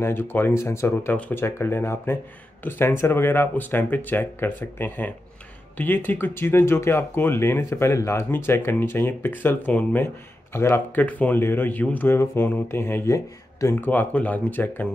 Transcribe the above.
है, जो calling sensor होता है उसको चेक कर लेना आपने। तो सेंसर वगैरह आप उस टाइम पे चेक कर सकते हैं। तो ये थी कुछ चीज़ें जो कि आपको लेने से पहले लाजमी चेक करनी चाहिए पिक्सल फ़ोन में। अगर आप किट फ़ोन ले रहे हो, यूज़ हुए हुए फ़ोन होते हैं ये, तो इनको आपको लाजमी चेक करना।